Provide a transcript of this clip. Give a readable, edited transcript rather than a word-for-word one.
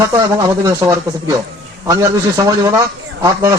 এবং আমাদের কাছে সবার কাছে প্রিয়। আমি আর বেশি সময় নিব না, আপনারা।